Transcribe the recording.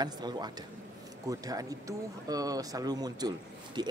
Selalu ada. Godaan itu selalu muncul. Di